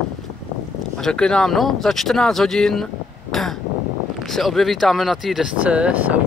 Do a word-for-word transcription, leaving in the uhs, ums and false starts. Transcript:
A řekli nám, no, za čtrnáct hodin se objeví tam na té desce, se